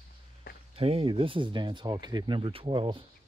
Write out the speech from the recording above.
Hey, this is Dancehall Cave number 12.